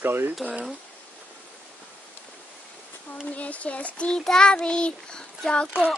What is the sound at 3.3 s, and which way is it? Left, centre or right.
Speech, left.